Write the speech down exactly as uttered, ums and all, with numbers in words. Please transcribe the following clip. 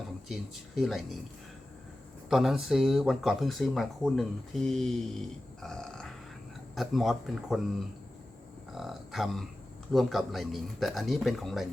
ของจีนชื่อไหลหนิง ตอนนั้นซื้อวันก่อนเพิ่งซื้อมาคู่หนึ่งที่ แอดมอสเป็นคน ทำร่วมกับไหลหนิง แต่อันนี้เป็นของไหล